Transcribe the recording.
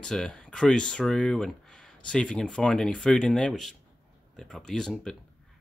To cruise through and see if you can find any food in there, which there probably isn't, but.